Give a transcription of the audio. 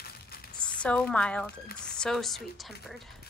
So mild and so sweet-tempered.